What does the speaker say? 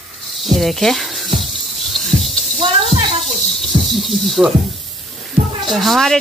ये देखिए, तो हमारे।